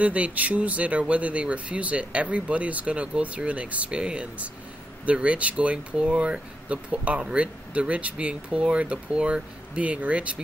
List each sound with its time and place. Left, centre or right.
0.0 s speech: centre